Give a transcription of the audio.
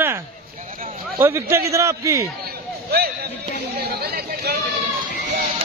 ओए विकेट कितना आपकी?